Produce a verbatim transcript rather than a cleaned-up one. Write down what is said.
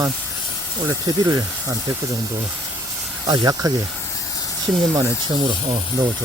원래 퇴비를 한 백 호 정도 아주 약하게 십 년 만에 처음으로 어, 넣어줘.